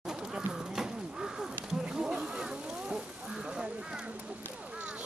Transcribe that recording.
逆にね。